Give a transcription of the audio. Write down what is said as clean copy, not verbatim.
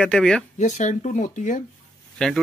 कहते हैं भैया? ये सेंटून होती है। सेंटून।